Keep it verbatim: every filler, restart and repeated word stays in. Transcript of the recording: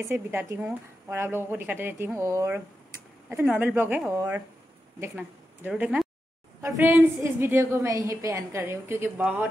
कैसे बिताती हूँ और आप लोगों को दिखाते रहती हूँ। और ऐसे नॉर्मल ब्लॉग है और देखना ज़रूर देखना। और फ्रेंड्स इस वीडियो को मैं यहीं पे एंड कर रही हूँ क्योंकि बहुत।